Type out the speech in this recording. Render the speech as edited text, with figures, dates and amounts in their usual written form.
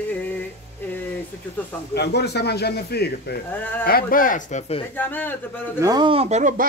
E sono piuttosto ancora. Ancora sta mangiando figa, Pe. Basta, Pe. Ti chiamate però. No, però basta.